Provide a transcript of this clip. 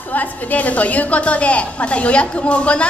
詳しく出るということで、また予約も行う。